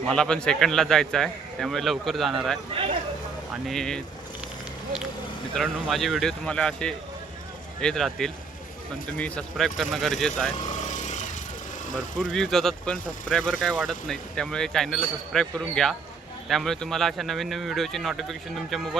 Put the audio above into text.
मला पण सेकंडला जायचं आहे, त्यामुळे लवकर जाणार आहे. आणि मित्रांनो, माझे व्हिडिओ तुम्हाला असे येत राहतील, पण तुम्ही सबस्क्राईब करणं गरजेचं आहे. भरपूर व्ह्यूज जातात पण सबस्क्रायबर काय वाढत नाही, त्यामुळे चॅनलला सबस्क्राईब करून घ्या. त्यामुळे तुम्हाला अशा नवीन नवीन व्हिडिओचे नोटिफिकेशन तुमच्या मोबाईल.